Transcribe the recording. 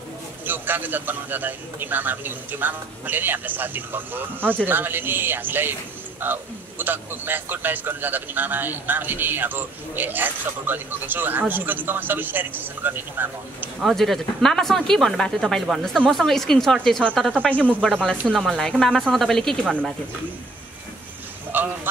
त्यो कागजात बनाउन जाँदाखेरि पनि मामा पनि हुनुहुन्थ्यो, मामाले नै हामीलाई साथ दिनुभएको। मामाले नै हामीलाई उता कोर्ट म्यारेज गर्नु जाँदा पनि मामाले नै अब हेल्प सपोर्ट गरिदिनु भएको। सो हामी सुख दुःखमा सबै सेयरिङ सेसन गर्ने नै मामा हुनुहुन्थ्यो। हजुर हजुर, मामासँग के भन्नुभएको थियो तपाईँले भन्नुहोस् त। मसँग स्क्रिनसट चाहिँ छ, तर तपाईँकै मुखबाट मलाई सुन्न मन लाग्यो। मामासँग तपाईँले के के भन्नुभएको थियो?